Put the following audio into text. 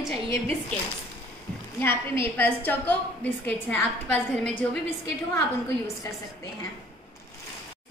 चाहिए बिस्किट्स। यहाँ पे मेरे पास चोको बिस्किट्स हैं। आपके पास घर में जो भी बिस्किट हो आप उनको यूज़ कर सकते हैं।